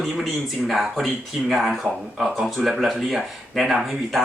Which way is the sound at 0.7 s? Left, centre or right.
Centre.